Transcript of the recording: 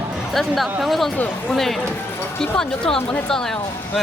수고하셨습니다. 병우 선수 오늘 비판 요청 한번 했잖아요.